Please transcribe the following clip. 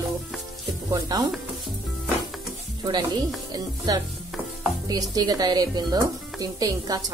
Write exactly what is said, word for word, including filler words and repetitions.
తిప్పుకుంటాం. చూడండి ఎంత టేస్టీగా తయారైపోయిందో. తింటే ఇంకా.